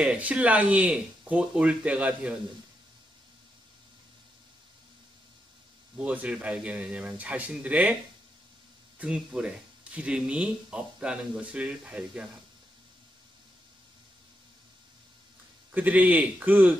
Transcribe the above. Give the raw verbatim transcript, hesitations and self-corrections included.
신랑이 곧 올 때가 되었는데 무엇을 발견했냐면 자신들의 등불에 기름이 없다는 것을 발견합니다. 그들이 그